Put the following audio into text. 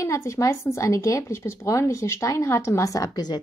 Hat sich meistens eine gelblich bis bräunliche, steinharte Masse abgesetzt.